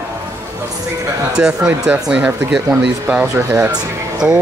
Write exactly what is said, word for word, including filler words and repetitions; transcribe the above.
Definitely, definitely have to get one of these Bowser hats. Oh.